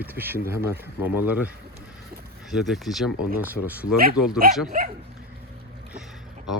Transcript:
Bitmiş, şimdi hemen mamaları yedekleyeceğim. Ondan sonra sularını dolduracağım.